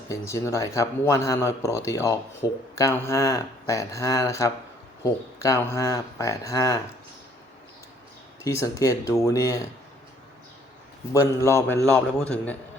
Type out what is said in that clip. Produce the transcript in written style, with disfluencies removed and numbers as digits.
เป็นเช่นไรครับเมื่อวานฮานอยปกติออก 69585 นะครับ 69585 ที่สังเกตดูเนี่ย เบิ้ลรอบเป็นรอบแล้วพูดถึงเนี่ย